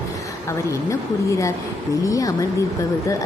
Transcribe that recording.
அவர் என்ன கூறுகிறார்? வெளியே அமர்ந்திருப்பவர்கள்.